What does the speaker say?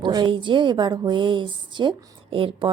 তো এই যে এবার হয়ে এসছে। এরপর।